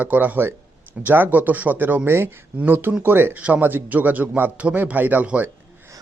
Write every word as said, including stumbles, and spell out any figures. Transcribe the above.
করা হয়, যা গত সতেরো মে নতুন করে সামাজিক যোগাযোগ মাধ্যমে ভাইরাল হয়।